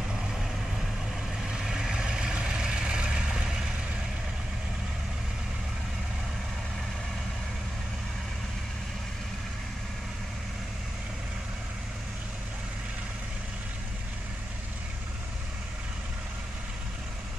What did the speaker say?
(no speech)